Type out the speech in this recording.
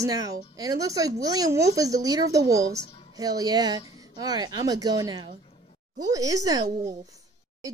Now. And it looks like William Wolfe is the leader of the wolves. Hell yeah. Alright, I'ma go now. Who is that wolf? It